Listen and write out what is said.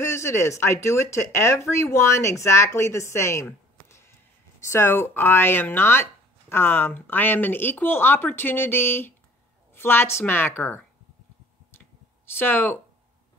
Whose it is. I do it to everyone exactly the same. So I am not, I am an equal opportunity flat smacker. So